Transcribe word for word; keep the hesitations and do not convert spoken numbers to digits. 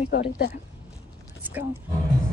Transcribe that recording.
We got it there. Let's go.